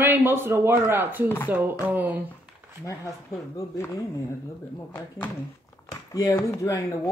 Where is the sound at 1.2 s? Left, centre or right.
Left.